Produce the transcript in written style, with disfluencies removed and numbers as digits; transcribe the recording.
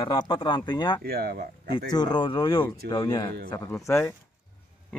Rapat rantingnya. Iya, Pak. Hijau royo daunnya, sahabat bonsai.